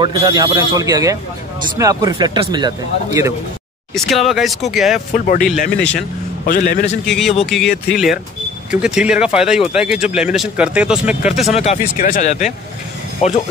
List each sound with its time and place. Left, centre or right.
0.0 s speech: centre
3.9 s speech: centre
5.1 s speech: left
5.8 s speech: centre
6.4 s speech: left
7.1 s speech: centre
11.5 s speech: left